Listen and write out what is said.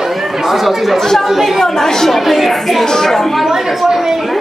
马上这个。香杯要拿小杯子。